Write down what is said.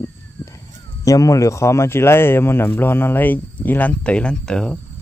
Nhưng mà lựa khó mà chỉ lấy mà nằm lo nó lấy ít lăn tới lăn tớ.